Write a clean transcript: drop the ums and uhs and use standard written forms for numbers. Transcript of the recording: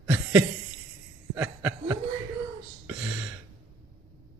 Oh my gosh.